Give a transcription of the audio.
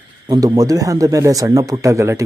ಒಂದು ಮದುವೆ ಅಂದ ಮೇಲೆ ಸಣ್ಣ ಪುಟ್ಟ ಗಲಾಟೆ.